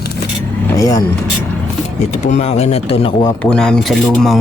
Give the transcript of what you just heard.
Ayan. Ito po makina to, nakuha po namin sa lumang